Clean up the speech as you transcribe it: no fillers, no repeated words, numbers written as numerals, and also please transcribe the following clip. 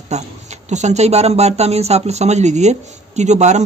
तो संचयी बारंबारता मीन्स आप लोग समझ लीजिए कि जो